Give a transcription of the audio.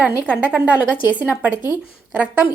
ఖండఖండాలుగా చేసినప్పటికీ రక్తం.